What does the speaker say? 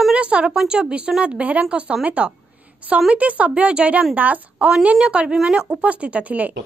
ସରପଞ୍ଚ ବିଶ୍ୱନାଥ ବେହେରାଙ୍କ ସମେତ ସମିତି ସଭ୍ୟ ଜୟରାମ ଦାସ ଓ ଅନ୍ୟାନ୍ୟ କର୍ମୀମାନେ ଉପସ୍ଥିତ ଥିଲେ।